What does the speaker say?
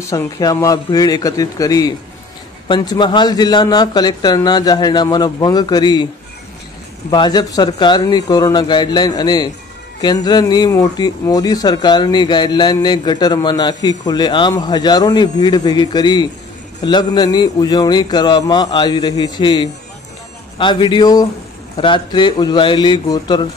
સંખ્યામાં ભીડ એકત્રિત કરી પંચમહાલ જિલ્લાના કલેક્ટરના જાહેરનામાનો ભંગ કરી ભાજપ સરકારની કોરોના ગાઈડલાઈન અને કેન્દ્રની મોદી સરકારની ગાઈડલાઈનને ગટરમાં નાખી ખુલ્લેઆમ હજારોની ભીડ ભેગી કરી લગ્નની ઉજવણી કરવામાં આવી રહી છે. આ વિડીયો રાત્રે ઉજવાયેલી ગોતર.